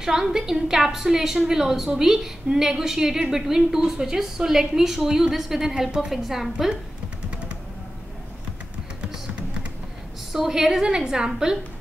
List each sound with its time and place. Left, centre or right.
0.0 s a woman's voice: centre
10.3 s a woman's voice: centre